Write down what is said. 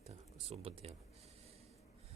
Так, освободили.